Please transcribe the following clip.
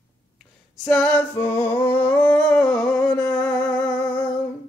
Safona.